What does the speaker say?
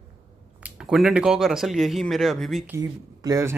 Quinton de Kock और Russell यही मेरे अभी भी की प्लेयर्स हैं।